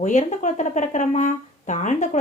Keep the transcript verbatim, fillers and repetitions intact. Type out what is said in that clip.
உயர்ந்த குலத்துல பிறக்கிறோமா தாழ்ந்த குல